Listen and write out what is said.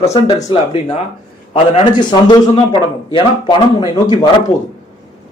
Present டென்ஸ்ல அப்படின்னா அதை நினைச்சு சந்தோஷம் தான் படணும். ஏன்னா பணம் உன்னை நோக்கி வரப்போகுது.